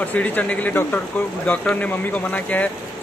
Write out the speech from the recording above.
और सीढ़ी चढ़ने के लिए डॉक्टर ने मम्मी को मना किया है।